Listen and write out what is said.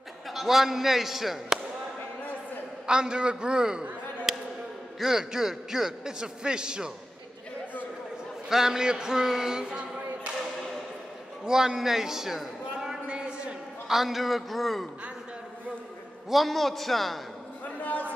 One nation. Under a groove. Good, good, good. It's official. Family approved. One nation. Under a groove. One more time.